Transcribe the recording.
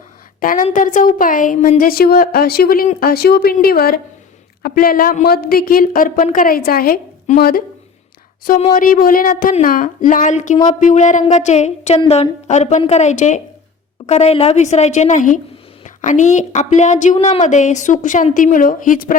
त्यानंतरचा उपाय म्हणजे शिवपिंडीवर आपल्याला मध देखील अर्पण करायचं आहे. मध सोमवारी भोलेनाथांना लाल किंवा पिवळ्या रंगाचे चंदन अर्पण करायला विसरायचे नाही आणि आपल्या जीवनामध्ये सुख शांती मिळो हीच.